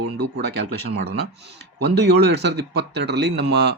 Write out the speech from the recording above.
ಕೂಡ ಕ್ಯಾಲ್ಕುಲೇಷನ್ ಮಾಡೋಣ. 1/7/2022ರಲ್ಲಿ ನಮ್ಮ.